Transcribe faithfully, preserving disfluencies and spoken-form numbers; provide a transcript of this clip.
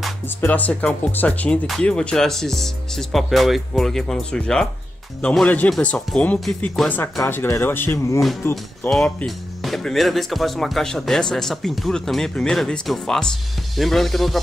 Vou esperar secar um pouco essa tinta aqui. Eu vou tirar esses, esses papel aí que eu coloquei para não sujar. Dá uma olhadinha, pessoal, como que ficou essa caixa, galera. Eu achei muito top. É a primeira vez que eu faço uma caixa dessa. Essa pintura também é a primeira vez que eu faço. Lembrando que eu não trabalho